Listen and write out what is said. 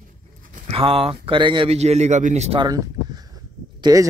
हाँ करेंगे अभी जेली का भी निस्तारण। तेज।